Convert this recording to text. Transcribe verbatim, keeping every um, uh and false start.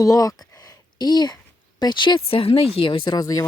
Кулак. І печеться, гниє. Ось зразу я